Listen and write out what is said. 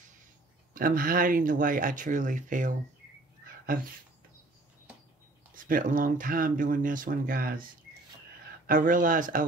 I'm hiding the way I truly feel. I've spent a long time doing this one, guys. I realized I